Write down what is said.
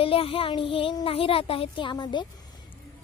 आहे आणि हे नाही राहत आहेत यामध्ये.